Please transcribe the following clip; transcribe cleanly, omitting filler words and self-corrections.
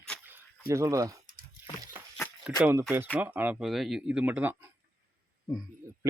இங்கே சொல்கிறதா கிட்ட வந்து பேசணும். ஆனால் இப்போ இது மட்டும்தான்.